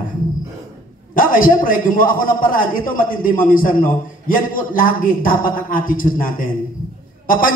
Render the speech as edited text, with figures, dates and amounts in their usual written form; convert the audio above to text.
Okay, syempre, gumawa ako ng paraan. Ito matindi, Mami Sir, no? Yan po lagi dapat ang attitude natin. Kapag